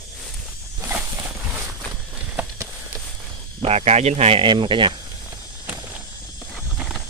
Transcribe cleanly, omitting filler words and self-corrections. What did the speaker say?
Ba cái dính hai em cả nhà.